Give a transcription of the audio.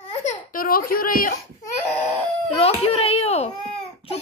तो रो क्यों रही हो? रो क्यों रही हो? चुप।